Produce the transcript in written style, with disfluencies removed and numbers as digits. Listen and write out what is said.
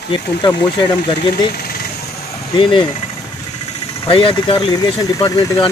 ఈ కుంట మూసేయడం జరిగింది. దీని పై అధికారులు ఇరిగేషన్ డిపార్ట్మెంట్ కానీ.